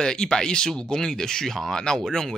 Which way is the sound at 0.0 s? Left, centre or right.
Centre.